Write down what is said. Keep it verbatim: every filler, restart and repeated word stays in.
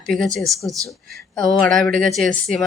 హ్యాపీగా చేసుకోవచ్చు. ఓ హడావిడిగా చేసి.